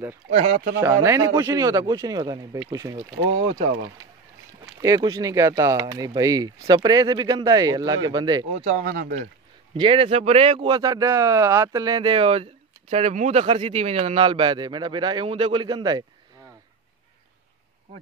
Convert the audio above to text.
ओए हाथ ना मारो। नहीं नहीं, कुछ नहीं होता, कुछ नहीं होता, नहीं भाई, कुछ नहीं होता। ओ चावा। ये कुछ नहीं कहता, नहीं भाई, स्प्रे से भी गंदा है, अल्लाह के बंदे। ओ चावे ना बे। जेड़े स्प्रे को असां हथ लेंदे, साडे मुंह ते खर्ची थी वेंदी नाल बह दे। मेरा बिरा, ये उंदे कोल गंदा है।